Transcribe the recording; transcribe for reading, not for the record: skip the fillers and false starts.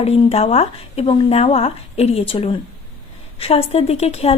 ঋণ দেওয়া এবং নেওয়া এড়িয়ে চলুন। স্বাস্থ্যের দিকে খেয়াল।